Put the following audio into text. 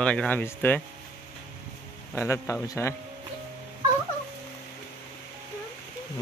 बघा इकडे हा भिजतोय, पहिलाच पाऊस आहे.